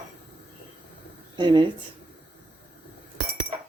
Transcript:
Evet.